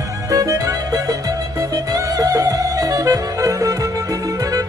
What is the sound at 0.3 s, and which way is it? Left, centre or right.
Music, right.